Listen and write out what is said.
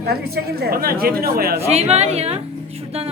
Hadi bir çekin de. Onlar cebine koy abi. Şey var ya. Şuradan.